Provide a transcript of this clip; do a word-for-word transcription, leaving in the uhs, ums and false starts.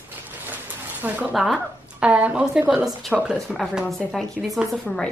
So I got that. Um, I also got lots of chocolates from everyone, so thank you. These ones are from Rachel.